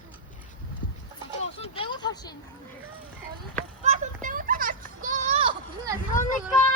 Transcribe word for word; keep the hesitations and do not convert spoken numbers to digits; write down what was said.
이거 손 떼고 탈 수 있는데. 오빠 손 떼고 타다 죽어. 그러니까.